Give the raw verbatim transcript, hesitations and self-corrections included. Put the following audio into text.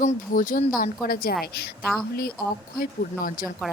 এবং ভোজন দান করা যায়, তাহলে অক্ষয় পুণ্য অর্জন করা।